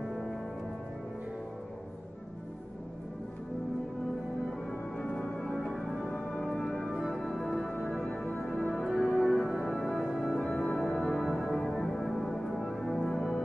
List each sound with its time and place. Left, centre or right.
0.0 s music: centre
4.5 s organ: centre
5.0 s music: centre
6.6 s organ: centre
6.9 s music: centre
8.8 s music: centre